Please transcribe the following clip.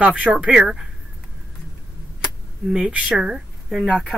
Off short pier. Make sure they're not coming.